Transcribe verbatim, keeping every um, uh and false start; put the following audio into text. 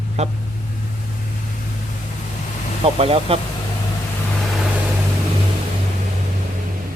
ครับ เข้าไปแล้วครับ